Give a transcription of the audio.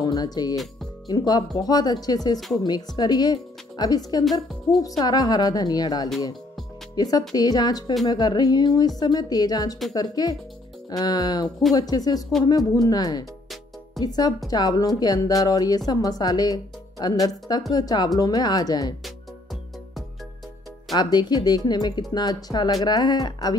होना चाहिए। इनको आप बहुत अच्छे से इसको मिक्स करिए। अब इसके अंदर खूब सारा हरा धनिया डालिए। ये सब तेज़ आंच पे मैं कर रही हूँ इस समय। तेज़ आंच पे करके खूब अच्छे से इसको हमें भूनना है कि सब चावलों के अंदर और ये सब मसाले अंदर तक चावलों में आ जाएं। आप देखिए, देखने में कितना अच्छा लग रहा है। अब।